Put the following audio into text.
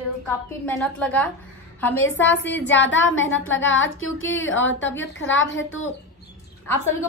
काफ़ी मेहनत लगा, हमेशा से ज़्यादा मेहनत लगा आज, क्योंकि तबीयत खराब है। तो आप सभी को।